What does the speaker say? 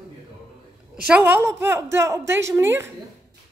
Zo al op deze manier?